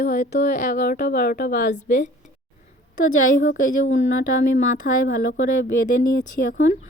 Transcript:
হয়তো 11টা 12টা বাজবে। তো যাই হোক, এই যে উন্নাটা আমি মাথায় ভালো করে বেঁধে নিয়েছি এখন।